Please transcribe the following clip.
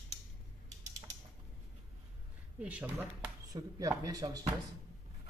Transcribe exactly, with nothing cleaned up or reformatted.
İnşallah söküp yapmaya çalışacağız.